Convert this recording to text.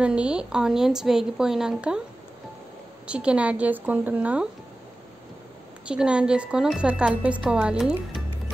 చూడండి, onions వేగిపోయినాక chicken add చేసుకుంటున్నా. Chicken add చేసుకొని ఒకసారి కలిపేసుకోవాలి.